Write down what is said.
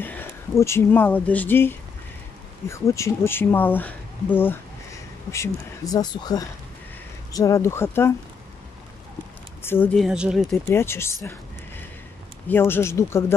Очень мало дождей. Их очень-очень мало было. В общем, засуха, жара, духота. Целый день от жары ты прячешься. Я уже жду, когда